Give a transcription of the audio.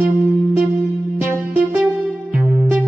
(no speech)